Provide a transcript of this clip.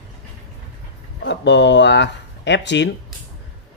Oppo F9.